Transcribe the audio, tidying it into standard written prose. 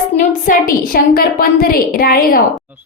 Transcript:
न्यूजसाठी शंकर पंधरे, राळेगाव.